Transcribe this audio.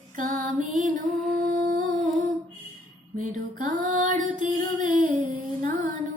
ಕಾಮೀನು ಮಿಡುಕಾಡುತ್ತಿರುವೆ ನಾನು.